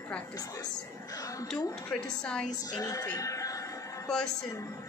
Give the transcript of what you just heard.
Practice this. Don't criticize anything, person,